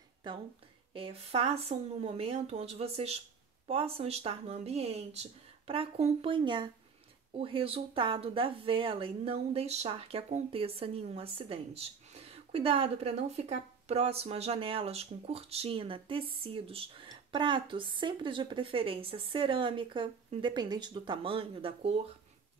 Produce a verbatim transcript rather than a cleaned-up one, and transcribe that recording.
Então, é, façam no momento onde vocês possam estar no ambiente para acompanhar o resultado da vela e não deixar que aconteça nenhum acidente. Cuidado para não ficar próximo às janelas com cortina, tecidos, pratos, sempre de preferência cerâmica, independente do tamanho, da cor.